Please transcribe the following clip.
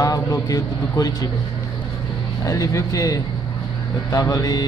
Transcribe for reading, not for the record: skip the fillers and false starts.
O bloqueio do Coritiba. Aí ele viu que eu tava ali.